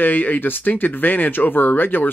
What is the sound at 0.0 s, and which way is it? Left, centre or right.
Speech, left.